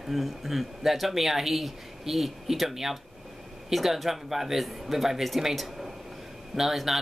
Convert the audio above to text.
That took me out. He took me out. He's gonna try and revive his teammate. No, he's not.